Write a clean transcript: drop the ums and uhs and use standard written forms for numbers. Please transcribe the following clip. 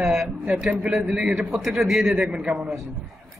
Template দিলে এটা প্রত্যেকটা দিয়ে দিয়ে দেখবেন কেমন আসে।